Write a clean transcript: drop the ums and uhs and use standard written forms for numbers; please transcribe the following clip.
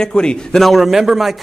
Iniquity. Then I will remember my